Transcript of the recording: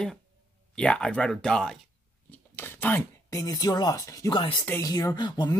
Yeah, I'd rather die. Fine, then it's your loss. You gotta stay here while